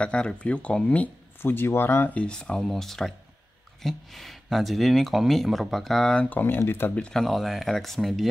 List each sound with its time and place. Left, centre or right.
0.0 s speech: centre; by 2.1 s left
2.1 s speech: centre
6.2 s speech: left
7.0 s speech: centre